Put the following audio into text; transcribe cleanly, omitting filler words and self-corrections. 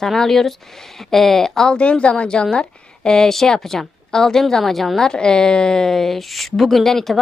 Alıyoruz. Aldığım zaman canlar şey yapacağım. Aldığım zaman canlar bugünden itibaren.